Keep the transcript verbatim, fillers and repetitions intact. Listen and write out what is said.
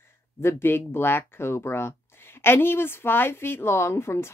The big black cobra. And he was five feet long from